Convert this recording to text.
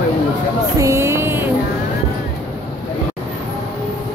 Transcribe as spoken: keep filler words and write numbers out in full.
Sí.